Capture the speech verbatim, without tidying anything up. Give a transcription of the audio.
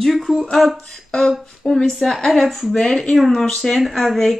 Du coup, hop, hop, on met ça à la poubelle et on enchaîne avec